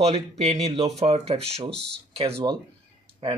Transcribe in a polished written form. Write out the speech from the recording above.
Call it penny loafer type shoes, casual. And